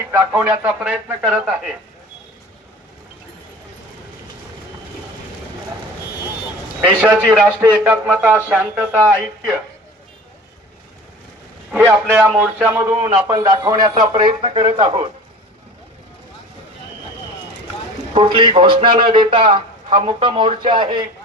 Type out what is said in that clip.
दाखवण्याचा प्रयत्न करत आहे. देशाची राष्ट्रीय एकात्मता, शांतता, ऐक्य हे आपल्या या मोर्चामधून आपण दाखवण्याचा प्रयत्न करत आहोत. कुठली घोषणा न देता हा मूक मोर्चा आहे.